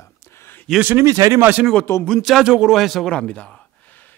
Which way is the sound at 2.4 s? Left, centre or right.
Centre.